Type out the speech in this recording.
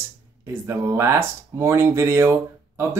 Is the last morning video of the